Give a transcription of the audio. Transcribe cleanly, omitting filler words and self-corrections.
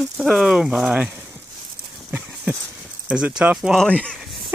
Oh my. Is it tough, Wally?